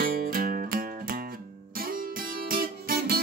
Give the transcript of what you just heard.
(no speech)